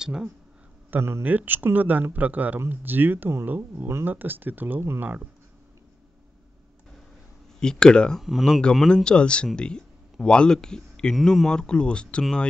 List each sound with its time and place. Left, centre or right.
0.0 s speech: centre
1.2 s speech: right
7.6 s speech: centre
8.2 s speech: centre
8.5 s speech: centre